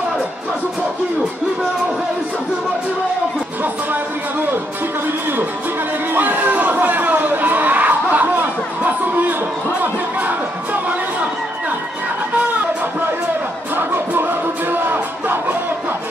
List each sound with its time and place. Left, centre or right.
3.6 s music: right
6.1 s crowd: right
10.2 s music: right
13.7 s music: right